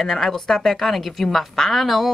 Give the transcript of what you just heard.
And then I will stop back on and give you my final